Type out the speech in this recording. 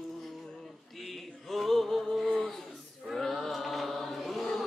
होस् प्रभु।